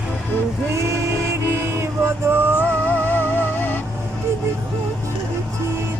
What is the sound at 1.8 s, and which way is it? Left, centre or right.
Music, right.